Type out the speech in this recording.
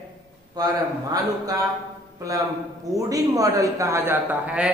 परमाणु का plum pudding model कहा जाता है।